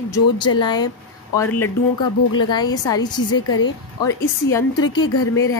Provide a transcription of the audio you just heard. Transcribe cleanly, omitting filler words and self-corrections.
जोत जलाएं और लड्डुओं का भोग लगाएं, ये सारी चीज़ें करें। और इस यंत्र के घर में।